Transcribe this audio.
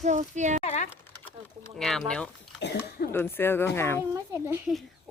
โซเฟียนะ งามเนี้ย โดนเสื้อก็งาม ยังไม่เสร็จเลย